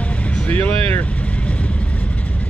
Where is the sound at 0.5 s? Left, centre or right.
Left.